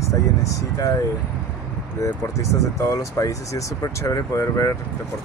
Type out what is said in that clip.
Está llenecita de deportistas de todos los países y es súper chévere poder ver deportistas.